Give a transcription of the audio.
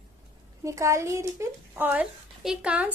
निकाल लिए रिफिल और एक काम।